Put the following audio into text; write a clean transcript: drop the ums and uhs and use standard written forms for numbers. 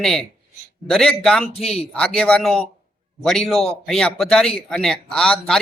અને દરેક ગામથી આગેવાનો, વડીલો અહીંયા પધારી અને આ કાર્ય.